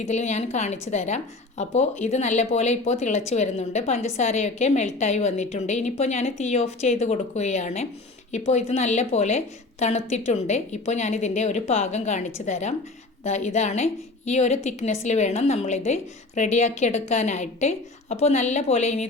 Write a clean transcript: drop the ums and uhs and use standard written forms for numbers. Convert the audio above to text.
ഇതിൽ ഞാൻ കാണിച്ചു തരാം. അപ്പോൾ ഇത് നല്ലപോലെ ഇപ്പോൾ തിളച്ച് വരുന്നുണ്ട്. പഞ്ചസാരയൊക്കെ മെൽട്ടായി വന്നിട്ടുണ്ട്. ഇനിയിപ്പോൾ ഞാൻ തീ ഓഫ് ചെയ്ത് കൊടുക്കുകയാണ്. ഇപ്പോൾ ഇത് നല്ല പോലെ തണുത്തിട്ടുണ്ട്. ഇപ്പോൾ ഞാനിതിന്റെ ഒരു പാകം കാണിച്ചു തരാം. ഇതാണ് ഈ ഒരു തിക്നെസ്സിൽ വേണം നമ്മളിത് റെഡിയാക്കിയെടുക്കാനായിട്ട്. അപ്പോൾ നല്ല പോലെ ഇനി